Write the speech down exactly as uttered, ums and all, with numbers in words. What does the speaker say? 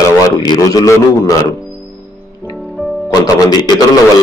వారు ఈ రోజుల్లోనూ ఉన్నారు. కొంతమంది ఇతరుల వల్ల.